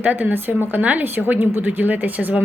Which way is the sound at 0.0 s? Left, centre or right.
Right.